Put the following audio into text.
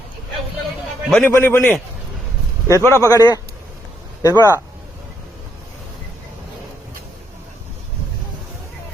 ಬನ್ನಿ ಬನ್ನಿ ಬನ್ನಿ. ಎತ್ಬೇಡಪ್ಪ ಗಾಡಿ, ಎತ್ಬೇಡ.